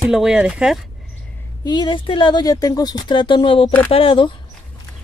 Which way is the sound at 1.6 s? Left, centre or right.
Centre.